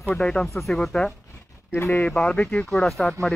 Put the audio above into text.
Food items ಸಿಗುತ್ತೆ. ಇಲ್ಲಿ barbecue ಕೂಡ ಸ್ಟಾರ್ಟ್ ಮಾಡಿ.